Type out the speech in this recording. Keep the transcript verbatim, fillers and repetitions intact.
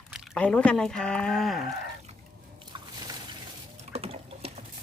ไปรถกันเลยค่ะ